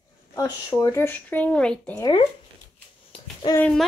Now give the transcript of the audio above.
A shorter string right there. And I might